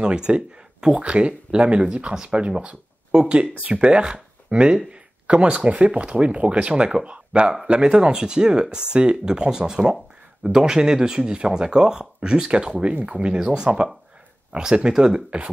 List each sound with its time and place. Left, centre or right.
0.0 s speech: right